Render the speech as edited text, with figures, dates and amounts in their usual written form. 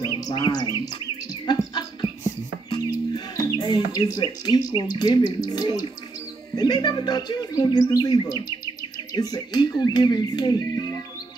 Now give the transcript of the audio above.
Divine. Hey, it's an equal give and take. And they never thought you was gonna get this either. It's an equal give and take.